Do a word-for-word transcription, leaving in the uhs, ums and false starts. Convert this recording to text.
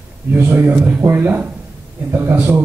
Yo soy de otra escuela, en tal caso.